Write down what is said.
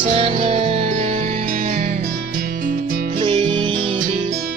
Summer, please.